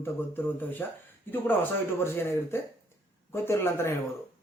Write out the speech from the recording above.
ಅಂತ ಗೊತ್ತಿರುವಂಥ ವಿಷಯ. ಇದು ಕೂಡ ಹೊಸ ಯೂಟ್ಯೂಬರ್ಸ್ ಏನಾಗಿರುತ್ತೆ, ಗೊತ್ತಿರಲ್ಲ ಅಂತಲೇ ಹೇಳ್ಬೋದು.